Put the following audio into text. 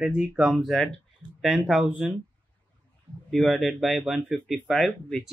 Strategy comes at 10,000 divided by 155, which